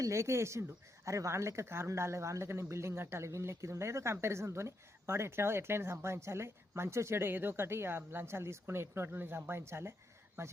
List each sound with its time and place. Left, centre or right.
0.0 s speech: right